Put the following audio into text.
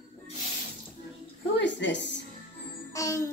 Who is this?